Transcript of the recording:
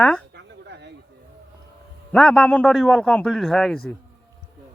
হ্যাঁ না, বামনডারি ওয়াল কমপ্লিট হয়ে গেছে।